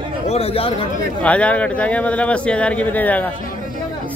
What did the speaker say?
और 1000 घट 1000 घट जाएंगे, मतलब 80,000 की भी दे जाएगा।